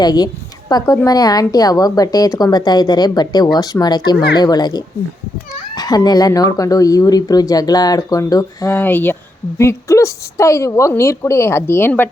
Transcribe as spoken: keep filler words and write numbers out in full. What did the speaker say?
ಆಗಿ ಪಕ್ಕದ ಮನೆ ಆಂಟಿ ಅವಾಗ ಬಟ್ಟೆ ಎತ್ಕೊಂಬತ್ತಾ ಇದ್ದಾರೆ, ಬಟ್ಟೆ ವಾಶ್ ಮಾಡೋಕ್ಕೆ ಮಳೆ ಒಳಗೆ. ಅದನ್ನೆಲ್ಲ ನೋಡಿಕೊಂಡು ಇವರಿಬ್ಬರು ಜಗಳ ಆಡಿಕೊಂಡು. ಅಯ್ಯ, ಬಿಕ್ಳಿಸ್ತಾ ಇದೀವಿ, ಹೋಗಿ ನೀರು ಕುಡಿ. ಅದೇನು ಬಟ್ಟೆ.